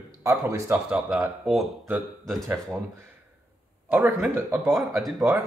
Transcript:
I probably stuffed up that, or the Teflon. I'd recommend it. I'd buy it. I did buy it.